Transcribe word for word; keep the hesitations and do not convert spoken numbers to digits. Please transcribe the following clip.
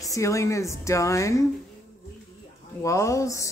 Ceiling is done. Walls.